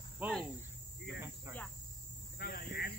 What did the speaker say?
Whoa. You okay? Sorry. Yeah. Yeah.